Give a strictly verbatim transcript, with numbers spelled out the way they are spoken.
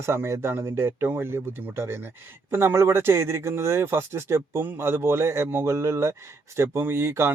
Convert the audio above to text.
സമയത്താണ് ഇതിന്റെ ഏറ്റവും വലിയ ബുദ്ധിമുട്ട് അറിയുന്നത്. ഇപ്പം നമ്മളിവിടെ ചെയ്തിരിക്കുന്നത് ഫസ്റ്റ് സ്റ്റെപ്പും അതുപോലെ മുകളിലുള്ള സ്റ്റെപ്പും ഈ കാണുന്ന.